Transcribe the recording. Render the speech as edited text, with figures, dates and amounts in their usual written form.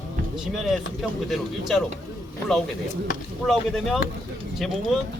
지면의 수평 그대로 일자로 올라오게 돼요. 올라오게 되면 제 몸은